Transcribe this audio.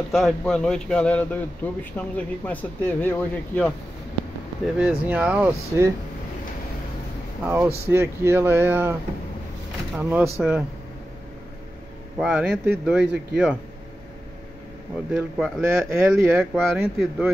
Tarde, boa noite, galera do YouTube. Estamos aqui com essa TV hoje aqui, ó. TVzinha AOC. A AOC aqui, ela é a nossa 42 aqui, ó. Modelo LE42.